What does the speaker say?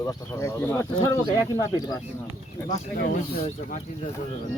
একই মাপের বাস।